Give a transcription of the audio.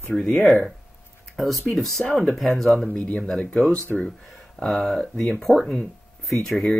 through the air. Now, the speed of sound depends on the medium that it goes through. The important feature here